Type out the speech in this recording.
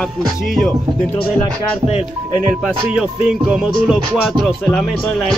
A cuchillo, dentro de la cárcel, en el pasillo 5, módulo 4, se la meto en la.